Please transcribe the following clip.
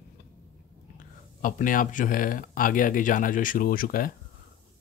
अपने आप जो है आगे आगे जाना जो शुरू हो चुका है।